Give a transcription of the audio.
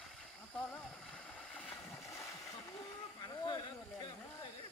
เอาต่อแล้ว ปลาโอ้ย เกิดแล้ว